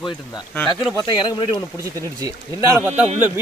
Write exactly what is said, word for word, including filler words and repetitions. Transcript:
போயிட்டு இருந்தா டக்குன்னு பார்த்தா எனக்கு முன்னாடி ஒண்ணு புடிச்சு தின்னுடுச்சு. என்னால பார்த்தா உள்ள.